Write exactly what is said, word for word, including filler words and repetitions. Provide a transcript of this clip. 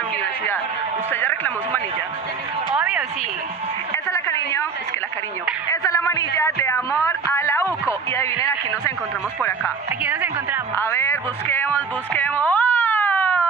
Universidad. ¿Usted ya reclamó su manilla? Obvio, sí. Esa es la cariño, es que la cariño. Esa es la manilla de amor a la U C O. Y adivinen a quién nos encontramos por acá. Aquí nos encontramos. A ver, busquemos, busquemos. ¡Oh!